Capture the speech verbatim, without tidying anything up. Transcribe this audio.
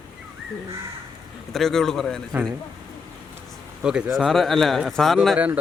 ഇത്രയൊക്കെ ഉള്ളൂ പറയാൻ. ശരി. ഓക്കെ. സാറ്, അല്ല, സാറിന്.